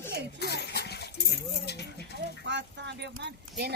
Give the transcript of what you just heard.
पाच तांबे.